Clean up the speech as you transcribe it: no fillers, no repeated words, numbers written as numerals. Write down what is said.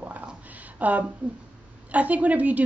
While. I think whenever you do